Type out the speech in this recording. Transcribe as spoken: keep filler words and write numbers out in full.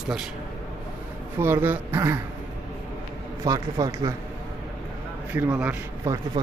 Fuarda farklı farklı firmalar, farklı farklı.